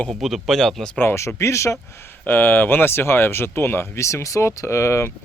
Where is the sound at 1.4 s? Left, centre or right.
Left.